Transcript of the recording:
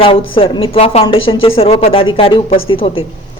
Raut sir, मितवा फाउंडेशनचे सर्व पदाधिकारी उपस्थित होते.